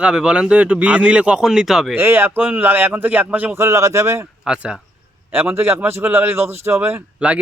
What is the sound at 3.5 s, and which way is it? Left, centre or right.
Speech, right.